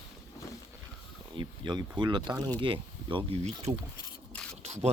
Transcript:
여기 보일러 따는 게 여기 위쪽 두 번.